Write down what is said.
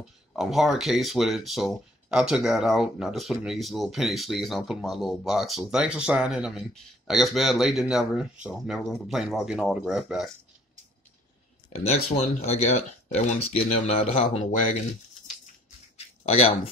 Hard case with it, so I took that out and I just put them in these little penny sleeves and I put them in my little box. So thanks for signing. I mean, I guess better late than never. So I'm never gonna complain about getting an autograph back. And next one I got, everyone's getting them now to hop on the wagon. I got them.